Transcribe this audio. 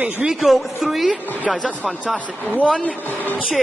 We go 3. Guys, that's fantastic. 1, change.